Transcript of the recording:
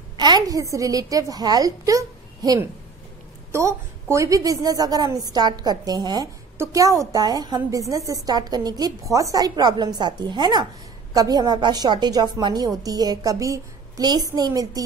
And his relative helped him. तो कोई भी बिजनेस अगर हम स्टार्ट करते हैं तो क्या होता है, हम बिजनेस स्टार्ट करने के लिए बहुत सारी प्रॉब्लम्स आती है ना। कभी हमारे पास shortage of money होती है, कभी प्लेस नहीं मिलती।